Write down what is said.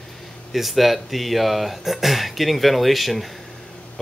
Is that the getting ventilation